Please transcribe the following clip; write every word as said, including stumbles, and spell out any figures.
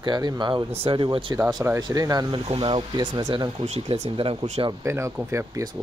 كريم. معاود نساليو هادشي د عشرة عشرين، غنملكو معاو pièce مثلا كلشي ثلاثين درهم، كلشي أربعين، غنكون فيها pièce.